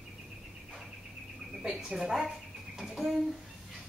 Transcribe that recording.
Repeat to the back again.